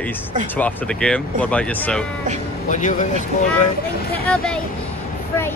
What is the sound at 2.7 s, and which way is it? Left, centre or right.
Speech, left.